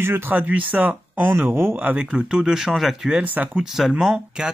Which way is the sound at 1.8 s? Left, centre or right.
Right.